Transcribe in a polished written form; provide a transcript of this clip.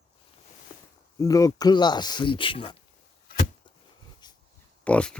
No klasyczna.